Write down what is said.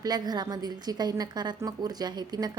आपल्या घरामधील जी काही नकारात्मक ऊर्जा आहे ती.